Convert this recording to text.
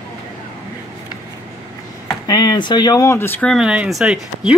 And so y'all won't discriminate and say, you